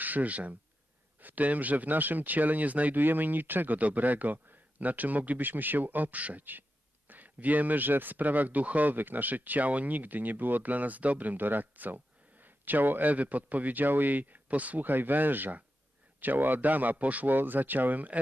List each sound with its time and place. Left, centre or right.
0.0 s speech: right
3.0 s speech: right
5.5 s speech: right
14.9 s speech: right